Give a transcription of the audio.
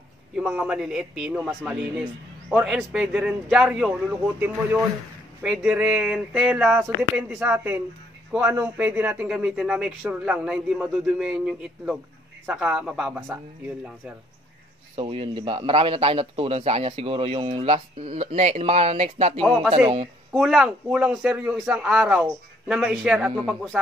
Yung mga maliliit, pino, mas malinis. Or else, pwede rin dyaryo, lulukutin mo yon. Pwede rin tela. So, depende sa atin kung anong pwede natin gamitin na make sure lang na hindi madudumihin yung itlog saka mababasa. Yun lang, sir. So yun, di ba? Marami na tayong natutunan sa kanya siguro yung last mga next nating Oo, kasi tanong. Kulang, kulang sir yung isang araw na ma-share at mapag-usapan.